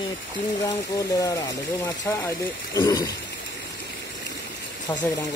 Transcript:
3 ग्रामको लिएर हालेको माछा अहिले 600 ग्रामको।